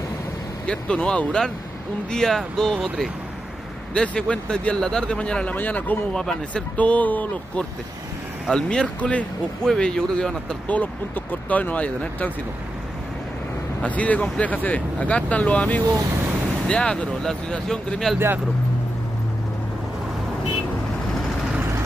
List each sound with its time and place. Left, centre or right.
0.7 s a man's voice: centre
6.1 s a man's voice: centre
6.8 s speech: left
8.5 s a man's voice: centre
13.8 s a man's voice: left